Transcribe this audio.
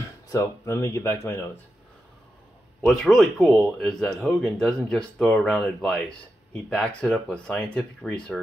So let me get back to my notes. What's really cool is that Hogan doesn't just throw around advice. He backs it up with scientific research.